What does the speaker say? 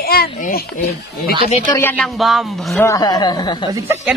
Detonator yan ng bomb. Masigsak ka.